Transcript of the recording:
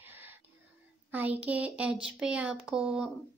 आई के एज पे आपको।